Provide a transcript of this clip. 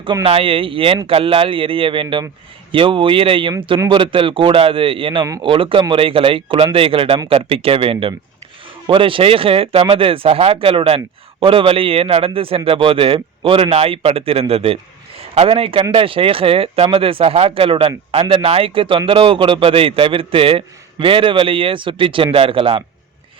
நாயை ஏன் கல்லால் எறிய வேண்டும்? எவ்வுயிரையும் துன்புறுத்தல் கூடாது எனும் ஒழுக்க முறைகளை குழந்தைகளிடம் கற்பிக்க வேண்டும். ஒரு ஷெய்கு தமது சகாக்களுடன் ஒரு வழியே நடந்து சென்றபோது ஒரு நாய் படுத்திருந்தது. அதனை கண்ட ஷெய்கு தமது சகாக்களுடன் அந்த நாய்க்கு தொந்தரவு கொடுப்பதை தவிர்த்து வேறு வழியே சுற்றி சென்றார்களாம்.